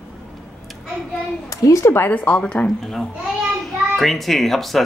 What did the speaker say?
You used to buy this all the time. I know. Green tea helps